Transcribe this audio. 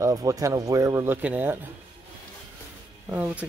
Of what kind of wear we're looking at. Looks like